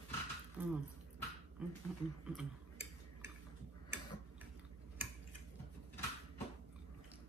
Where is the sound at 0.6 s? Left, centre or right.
Centre.